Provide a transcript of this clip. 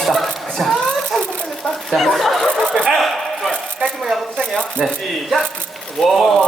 자, 자. 깔끔하게 하고 이상해요. 네. 시작. 와.